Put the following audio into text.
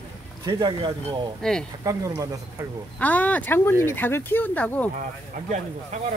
제작해가지고 네. 닭강정으로 만들어서 팔고. 아, 장모님이 예. 닭을 키운다고? 아, 닭이 아니고 사과를.